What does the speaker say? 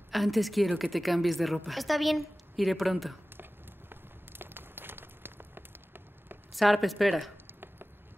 Antes quiero que te cambies de ropa. Está bien. Iré pronto. Sarp, espera.